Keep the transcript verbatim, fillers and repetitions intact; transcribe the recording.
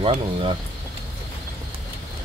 Quá mọi người ơi.